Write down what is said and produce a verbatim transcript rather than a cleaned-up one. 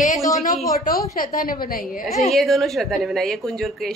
ये दोनों फोटो श्रद्धा ने बनाई है। अच्छा, ये दोनों श्रद्धा ने बनाई है, कुंज और।